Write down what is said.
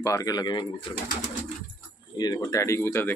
पार के लगे हुए कबूतर को। ये देखो टैडी कबूतर देखो।